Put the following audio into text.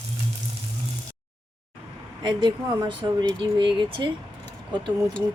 এই দেখো আমার সব রেডি হয়ে গেছে, কত মুচমুচে।